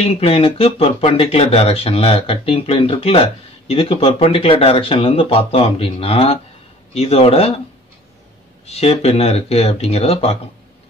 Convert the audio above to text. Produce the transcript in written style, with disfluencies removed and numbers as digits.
Cutting பிளேனுக்கு perpendicular டைரக்ஷனில், cutting plane இருக்குல்ல, இதுக்கு பெர்பெண்டிகுலர் டைரக்ஷன்லேருந்து பார்த்தோம் அப்படின்னா இதோட ஷேப் என்ன இருக்குது அப்படிங்கிறத பார்க்கணும்.